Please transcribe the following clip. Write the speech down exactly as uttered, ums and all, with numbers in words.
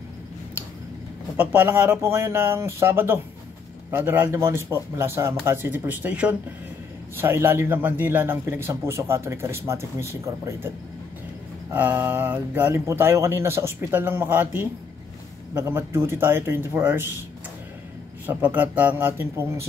Mapagpalang araw po ngayon ng Sabado. Brother Aldo Monis po mula sa Makati City Police Station sa ilalim ng bandila ng Pinag-isang Puso Catholic Charismatic Ministry Incorporated. Uh, galing po tayo kanina sa ospital ng Makati. Bagamat duty tayo twenty-four hours sapagkat ang atin pong